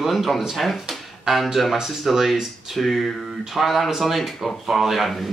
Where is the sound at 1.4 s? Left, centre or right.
Centre.